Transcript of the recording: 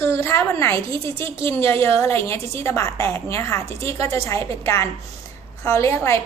คือถ้าวันไหนที่จีจี้กินเยอะๆอะไรเงี้ยจีจี้ตะบะแตกเงี้ยค่ะจีจี้ก็จะใช้เป็นการ เขาเรียกอะไร